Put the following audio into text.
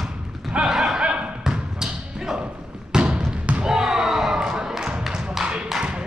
还有。